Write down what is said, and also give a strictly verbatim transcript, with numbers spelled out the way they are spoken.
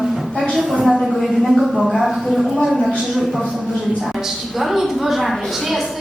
Także pozna tego jedynego Boga, który umarł na krzyżu i powstał do życia. Czcigodni dworzanie, czy jest